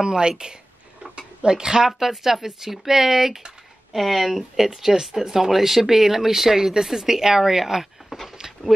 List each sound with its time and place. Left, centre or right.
0.0 s speech: right
1.1 s a sound: right
1.9 s speech: centre
3.9 s speech: centre
5.1 s speech: centre